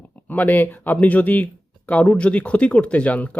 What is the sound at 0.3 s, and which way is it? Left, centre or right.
Speech, left.